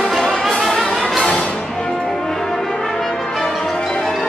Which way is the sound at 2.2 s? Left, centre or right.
Centre.